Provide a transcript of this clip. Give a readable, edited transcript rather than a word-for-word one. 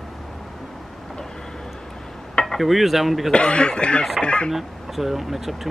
Here, we'll use that one because that one has less stuff in it, so they don't mix up too